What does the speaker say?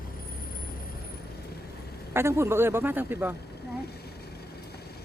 ไปทางพุ่นบ่เอ่ยบ่มาทางพี่บ่ ไหน